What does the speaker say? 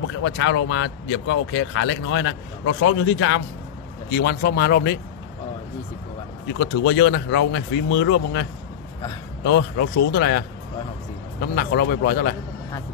ว่าเช้าเรามาเหยียบก็โอเคขาเล็กน้อยนะเราซ้อมอยู่ที่ชะอำ กี่วันซ้อมมารอบนี้ ก็20กว่าวัน นี่ก็ถือว่าเยอะนะเราไงฝีมือร่วมไง เราสูงเท่าไหร่อะ 160 น้ำหนักของเราไปปล่อยเท่าไหร่